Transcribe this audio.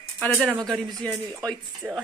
არა და რა მაგარი მზიანი იყო, იცი.